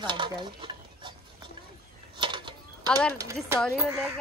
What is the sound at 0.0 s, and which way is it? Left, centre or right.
Stir, centre.